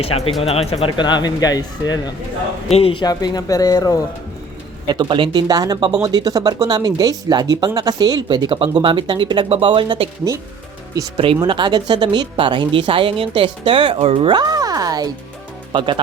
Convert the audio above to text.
Shopping muna kami sa barko namin, guys. Ayan, oh. Eh, shopping ng Ferrero. Ito pala yung tindahan ng pabango dito sa barko namin, guys. Lagi pang nakasale. Pwede ka pang gumamit ng ipinagbabawal na teknik. Spray mo na kagad sa damit para hindi sayang yung tester. Alright! Pagkatapos